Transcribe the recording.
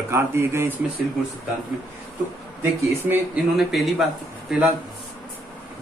प्रकार दिए गए इसमें शील गुण सिद्धांत में। तो देखिए इसमें इन्होंने पहला।